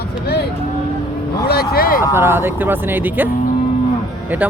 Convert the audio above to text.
আপনারা দেখতে পাচ্ছেন এইদিকে এটা।